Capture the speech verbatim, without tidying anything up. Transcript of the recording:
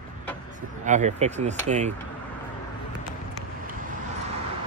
Out here fixing this thing.